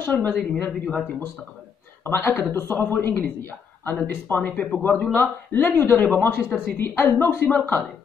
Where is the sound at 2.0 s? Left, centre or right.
Left.